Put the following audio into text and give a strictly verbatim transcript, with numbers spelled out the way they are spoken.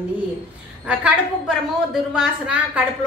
కడుపుబ్బరము, దుర్వాసన, కడుపులో.